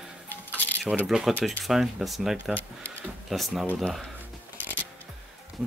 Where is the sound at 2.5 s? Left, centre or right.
Left.